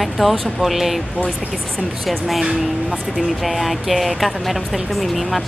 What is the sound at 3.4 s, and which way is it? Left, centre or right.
Speech, centre.